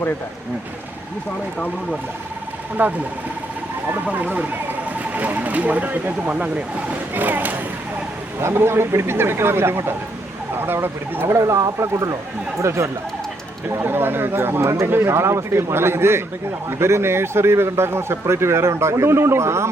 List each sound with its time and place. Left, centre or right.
2.8 s speech: right
4.0 s speech: right
8.4 s speech: right
11.3 s speech: right
13.7 s speech: right